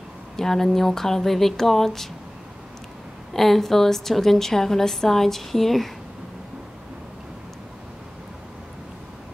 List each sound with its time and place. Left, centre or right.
0.4 s a woman's voice: centre
3.3 s a woman's voice: centre